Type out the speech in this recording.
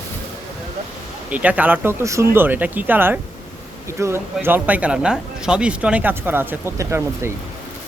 এটা কালারটাও তো সুন্দর। এটা কি কালার? একটু জলপাই কালার না? সবই স্টোনে কাজ করা আছে প্রত্যেকটার মধ্যেই।